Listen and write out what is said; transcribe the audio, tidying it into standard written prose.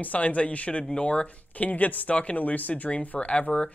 Signs that you should ignore. Can you get stuck in a lucid dream forever?